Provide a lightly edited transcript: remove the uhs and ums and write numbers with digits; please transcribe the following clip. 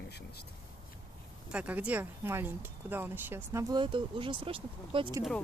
Еще, значит. Так, а где маленький? Куда он исчез? Надо было это уже срочно покупать кедровый.